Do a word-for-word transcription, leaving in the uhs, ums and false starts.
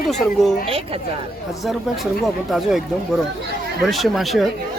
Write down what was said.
तो सरंगो? एक हजार. हजार रुपये सरंगो आपण, ताजो आहे एकदम बरोबर. बरेचसे मासे आहेत.